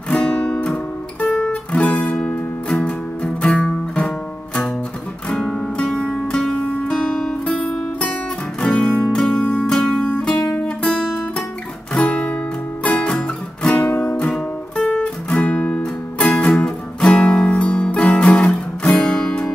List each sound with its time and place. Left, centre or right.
0.1 s music: centre
3.5 s music: centre
5.3 s music: centre
11.9 s guitar: centre
12.8 s music: centre
14.8 s music: left
17.0 s guitar: centre